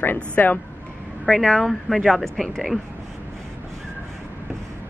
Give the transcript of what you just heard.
So right now my job is painting.